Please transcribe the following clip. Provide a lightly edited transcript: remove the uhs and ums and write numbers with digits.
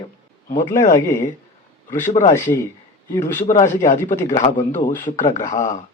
ಮೊದಲನೇದಾಗಿ ವೃಷಭ ರಾಶಿ. ಈ ವೃಷಭ ರಾಶಿಗೆ ಅಧಿಪತಿ ಗ್ರಹ ಬಂದು ಶುಕ್ರ ಗ್ರಹ.